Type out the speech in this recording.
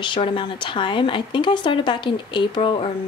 A short amount of time. I think I started back in April or